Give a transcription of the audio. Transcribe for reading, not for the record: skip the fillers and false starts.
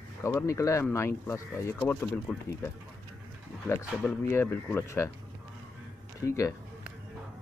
Cover निकला है M9 plus का। ये कवर तो बिल्कुल ठीक है, फ्लेक्सिबल भी है, बिल्कुल अच्छा है, ठीक है।